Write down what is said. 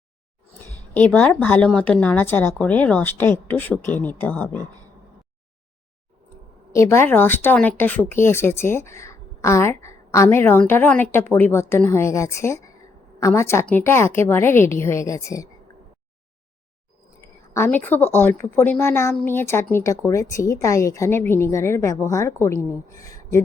এবার ভালো মতো নাড়াচাড়া করে রসটা একটু শুকিয়ে নিতে হবে। এবার রসটা অনেকটা শুকিয়ে এসেছে আর আমের রঙটারও অনেকটা পরিবর্তন হয়ে গেছে। আমার চাটনিটা একেবারে রেডি হয়ে গেছে। আমি খুব অল্প পরিমাণ আম নিয়ে চাটনিটা করেছি, তাই এখানে ভিনিগারের ব্যবহার করিনি। যদি